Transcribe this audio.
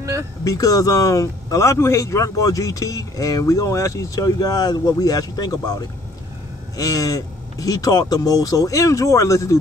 Because a lot of people hate Dragon Ball GT, and we gonna actually show you guys what we actually think about it. And he talked the most, so enjoy listening to.